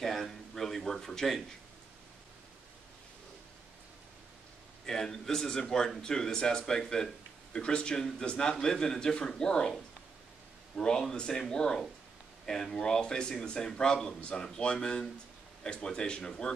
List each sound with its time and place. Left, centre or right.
0.0 s speech: centre
4.8 s speech: centre
10.8 s speech: centre